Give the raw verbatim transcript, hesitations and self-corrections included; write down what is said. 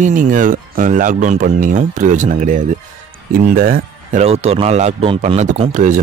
நீங்கள் லாக்டவுன் பண்ணியும் பிரயோஜனம் கிடையாது. இந்த இருபத்தோரு நாள் லாக்டவுன் பண்ணதுக்கும் பிரயோஜனம்.